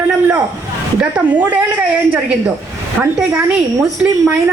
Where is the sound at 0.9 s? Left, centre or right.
Centre.